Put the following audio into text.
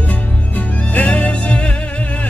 Ese.